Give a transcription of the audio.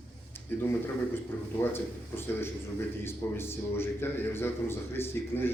І думаю, треба якось приготуватися, попросили, щоб зробити її сповідь цілого життя. Я взяв там за Христі книжечку.